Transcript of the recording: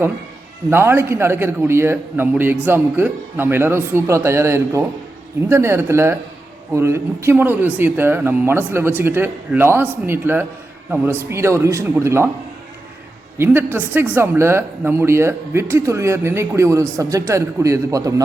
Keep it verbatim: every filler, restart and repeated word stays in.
நாளைக்கு நடக்க இருக்கக்கூடிய நம்முடைய எக்ஸாமுக்கு நம்ம எல்லாரும் சூப்பராக தயாராக இருக்கோம். இந்த நேரத்தில் ஒரு முக்கியமான ஒரு விஷயத்தை நம்ம மனசில் வச்சுக்கிட்டு லாஸ்ட் மினிட்ல நம்ம ஒரு ஸ்பீடாக ஒரு ரிவிஷன் கொடுத்துக்கலாம். இந்த டெஸ்ட் எக்ஸாமில் நம்முடைய வெற்றி தோல்வியை நிர்ணயிக்கக்கூடிய ஒரு சப்ஜெக்டாக இருக்கக்கூடியது பார்த்தோம்னா.